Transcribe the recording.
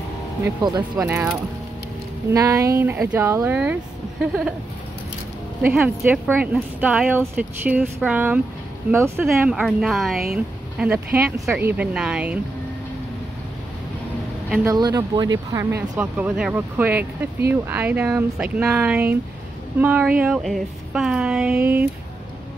Let me pull this one out. $9. They have different styles to choose from. Most of them are 9, and the pants are even 9. And the little boy department, let's walk over there real quick. A few items like 9. Mario is 5.